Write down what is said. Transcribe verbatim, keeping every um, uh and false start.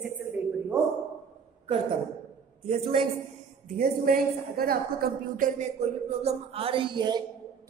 Excel का ही प्रयोग करता हूँ। Dear students dear students अगर आपको कंप्यूटर में कोई भी प्रॉब्लम आ रही है।